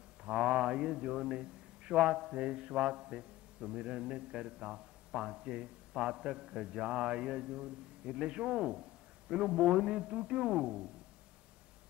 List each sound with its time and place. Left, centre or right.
0.2 s a man's voice: right
9.4 s a man's voice: right
10.5 s a man's voice: centre